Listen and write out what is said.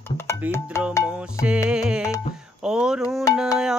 বিদ্রমসে অরুণ।